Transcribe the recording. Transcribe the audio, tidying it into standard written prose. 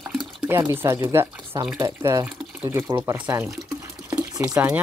Ya bisa juga sampai ke 70%. Sisanya